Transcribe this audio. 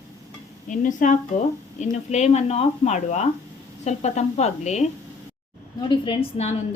ಇನ್ನು ಸಾಕು. ಇನ್ನು ಫ್ಲೇಮನ್ನು ಆಫ್ ಮಾಡುವ, ಸ್ವಲ್ಪ ತಂಪಾಗಲಿ. ನೋಡಿ ಫ್ರೆಂಡ್ಸ್, ನಾನೊಂದು.